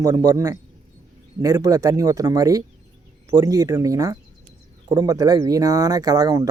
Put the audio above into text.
பொறுன்னு நெருப்பில் தண்ணி ஊற்றுன மாதிரி பொரிஞ்சிக்கிட்டு இருந்தீங்கன்னா குடும்பத்தில் வீணான கலகம் உண்டாகும்.